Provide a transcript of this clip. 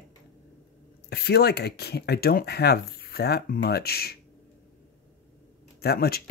I feel like I don't have that much